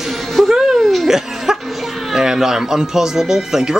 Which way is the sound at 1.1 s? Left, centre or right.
Centre.